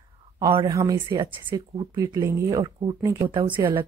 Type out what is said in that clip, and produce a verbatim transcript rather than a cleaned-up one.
और हम इसे अच्छे से कूट पीट लेंगे और कूटने के होता है उसे अलग।